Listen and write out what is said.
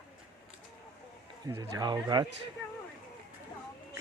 এই যে ঝাউ গাছ।